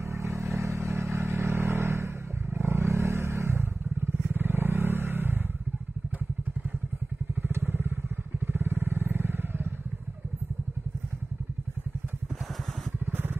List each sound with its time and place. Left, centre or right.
0.2 s vehicle: right
2.5 s vehicle: right
7.4 s motorcycle: right
8.5 s vehicle: right
13.0 s vehicle: right